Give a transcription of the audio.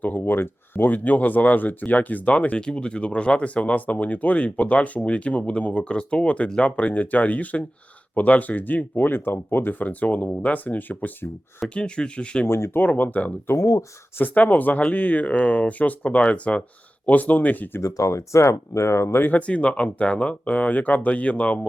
Говорить, бо від нього залежить якість даних, які будуть відображатися у нас на моніторі, і в подальшому, які ми будемо використовувати для прийняття рішень подальших дій в полі там по диференційованому внесенню чи посіву, закінчуючи ще й монітором, антеною. Тому система взагалі, що складається основних які деталей, це навігаційна антена, яка дає нам.